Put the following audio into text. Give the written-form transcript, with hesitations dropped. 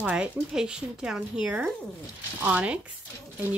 Quiet and patient down here. Onyx. And